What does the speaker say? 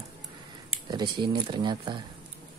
Dari sini ternyata.